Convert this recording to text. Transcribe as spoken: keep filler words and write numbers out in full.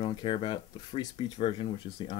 Don't care about the free speech version, which is the